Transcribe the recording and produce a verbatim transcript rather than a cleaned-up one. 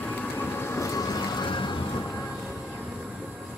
(no speech)